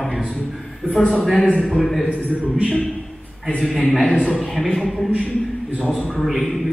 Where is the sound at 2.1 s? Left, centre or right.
Right.